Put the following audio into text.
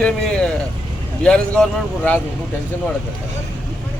ఏమి BRS government కూడా రాదు, నువ్వు టెన్షన్ పడక.